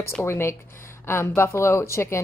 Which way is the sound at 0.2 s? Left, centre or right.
Left.